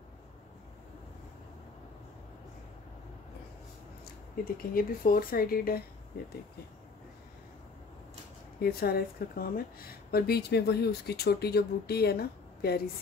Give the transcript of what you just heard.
ये देखें, ये भी फोर साइडेड है। ये देखें, ये सारा इसका काम है और बीच में वही उसकी छोटी जो बूटी है ना, प्यारी सी।